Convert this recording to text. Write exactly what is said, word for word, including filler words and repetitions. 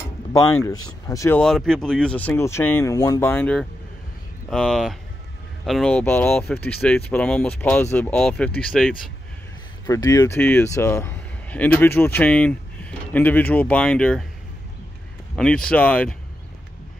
Binders. I see a lot of people that use a single chain and one binder. Uh, I don't know about all fifty states, but I'm almost positive all fifty states for D O T is uh, individual chain, individual binder on each side.